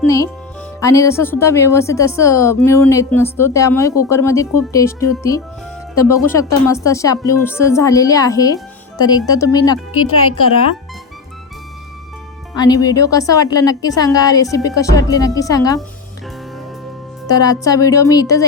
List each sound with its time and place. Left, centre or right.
0.8 s a woman's voice: centre
9.9 s speech: left
12.5 s a woman's voice: centre
17.2 s a woman's voice: centre